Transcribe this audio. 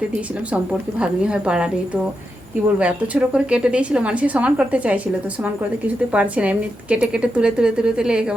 দিয়েছিলাম, সম্পর্কে ভাগ্নি হয় পাড়ারই, তো কী বলবো, এত ছোটো করে কেটে দিয়েছিল, মানুষের সমান করতে চাইছিল, তো সমান করতে কিছুতে পারছে না, এমনি কেটে কেটে তুলে তুলে তুলে তুলে।